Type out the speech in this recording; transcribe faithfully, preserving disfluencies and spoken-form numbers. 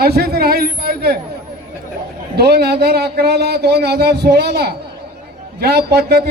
अशीच राहिली पाहिजे. दोन हजार अकराला, दोन हजार सोळाला ज्या पद्धती.